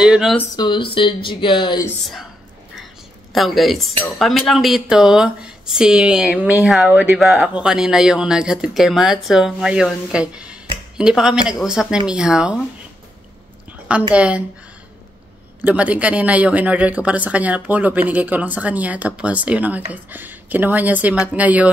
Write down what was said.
Ayun ang sausage, guys. Tao, guys. So, kami lang dito. Si Mihaw, di ba? Ako kanina yung naghatid kay Matt. So, ngayon, kay hindi pa kami nag-usap ni Mihaw. And then, dumating kanina yung in-order ko para sa kanya na polo. Binigay ko lang sa kanya. Tapos, ayun na nga, guys. Kinuha niya si Matt ngayon.